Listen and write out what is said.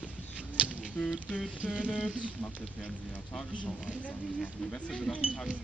Macht der Fernseher Tagesschau 1 an. Oder besser gesagt, die Tagesschau.